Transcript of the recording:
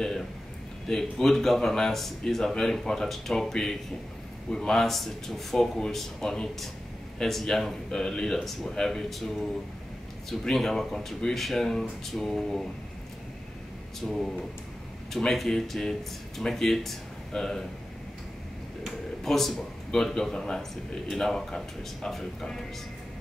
The good governance is a very important topic. We must to focus on it as young leaders. We have to bring our contribution to make it possible, good governance in our countries, African countries.